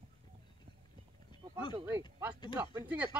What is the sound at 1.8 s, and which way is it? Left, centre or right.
Speech, centre.